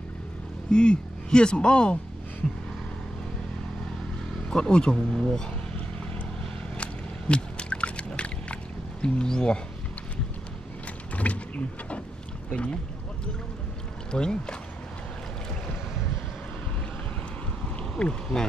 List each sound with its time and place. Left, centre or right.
0.7 s speech: left
4.5 s speech: left
6.8 s a sound: left
9.0 s speech: centre
11.1 s a sound: left
12.4 s speech: left
14.1 s speech: left
17.9 s speech: left